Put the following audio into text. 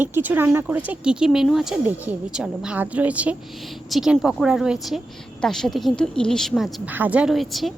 কিছু রান্না করেছে, কী কী মেনু আছে দেখিয়ে দিই চলো। ভাত রয়েছে, চিকেন পকোড়া রয়েছে, তার সাথে কিন্তু ইলিশ মাছ ভাজা রয়েছে।